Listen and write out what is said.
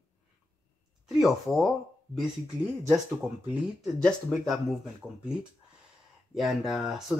3 or 4 basically, just to make that movement complete. And so.